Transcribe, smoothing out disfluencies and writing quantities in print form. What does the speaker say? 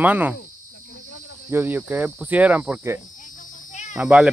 Mano. Yo digo que pusieran porque más vale.